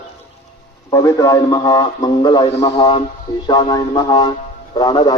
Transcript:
पवित्राय नमः, मंगलाय नमः, ईशानाय नमः, प्राणदाय.